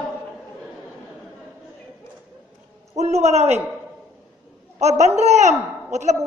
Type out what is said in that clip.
उल्लू बनावेंगे और बन रहे हैं हम। मतलब।